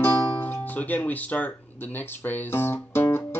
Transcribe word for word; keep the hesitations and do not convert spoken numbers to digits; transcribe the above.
So again, we start the next phrase.